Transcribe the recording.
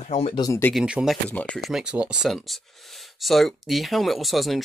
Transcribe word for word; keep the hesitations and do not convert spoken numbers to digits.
The helmet doesn't dig into your neck as much, which makes a lot of sense. So the helmet also has an